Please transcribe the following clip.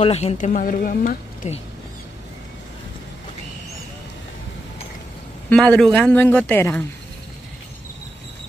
La gente madruga más. Madrugando en Gotera.